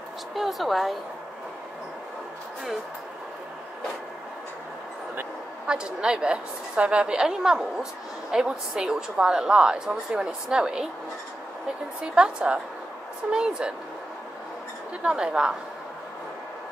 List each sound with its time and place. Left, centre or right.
0.3 s speech: centre
5.7 s a woman's voice: centre
12.0 s a woman's voice: centre
15.0 s a woman's voice: centre